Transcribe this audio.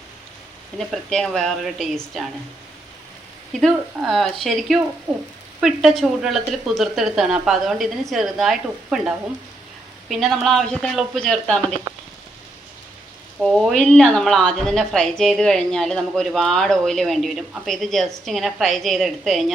ഇതിന് പ്രത്യേകം വേറൊരു ടേസ്റ്റാണ്. ഇത് ശരിക്കും ഉപ്പിട്ട ചൂടുവെള്ളത്തിൽ കുതിർത്തെടുത്താണ്. അപ്പോൾ അതുകൊണ്ട് ഇതിന് ചെറുതായിട്ട് ഉപ്പുണ്ടാവും. പിന്നെ നമ്മൾ ആവശ്യത്തിനുള്ള ഉപ്പ് ചേർത്താൽ മതി. ഓയിലാണ് നമ്മൾ ആദ്യം തന്നെ ഫ്രൈ ചെയ്ത് കഴിഞ്ഞാൽ നമുക്ക് ഒരുപാട് ഓയിൽ വേണ്ടി വരും. അപ്പോൾ ഇത് ജസ്റ്റ് ഇങ്ങനെ ഫ്രൈ ചെയ്തെടുത്ത് കഴിഞ്ഞാൽ.